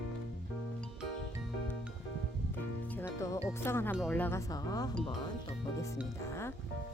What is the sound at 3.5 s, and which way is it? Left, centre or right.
A woman's voice, centre.